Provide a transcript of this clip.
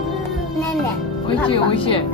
ねえねえ。美味しい美味しい。